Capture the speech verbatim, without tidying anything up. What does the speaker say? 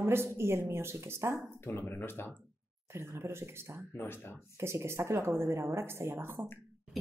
Nombres y el mío sí que está. Tu nombre no está. Perdona, pero sí que está. No está. Que sí que está, que lo acabo de ver ahora, que está ahí abajo.